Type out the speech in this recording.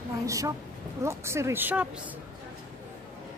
Wine shop, luxury shops.